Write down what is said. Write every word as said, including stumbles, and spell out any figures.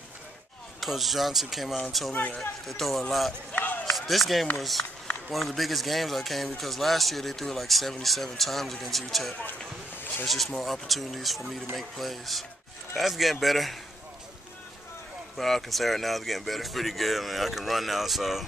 Coach Johnson came out and told me that they throw a lot. This game was one of the biggest games I came because last year they threw it like seventy-seven times against U T E P. So it's just more opportunities for me to make plays. That's getting better. But I can say right now it's getting better. It's pretty good. I mean, I can run now, so.